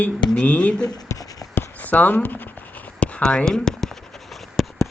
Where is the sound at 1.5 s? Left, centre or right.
Left.